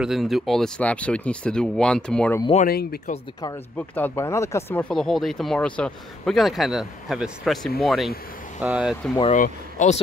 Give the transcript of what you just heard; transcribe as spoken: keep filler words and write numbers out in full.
Didn't do all its laps, so it needs to do one tomorrow morning because the car is booked out by another customer for the whole day tomorrow. So we're gonna kinda have a stressy morning uh, tomorrow. Also,